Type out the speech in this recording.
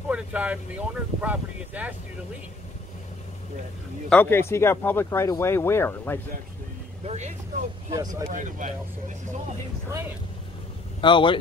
Point in time, the owner of the property has asked you to leave. Okay, so you got public right of way where? Like, there is no public right of way. This is all his land. Oh, what?